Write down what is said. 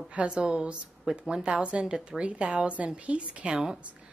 Puzzles with 1,000 to 3,000 piece counts.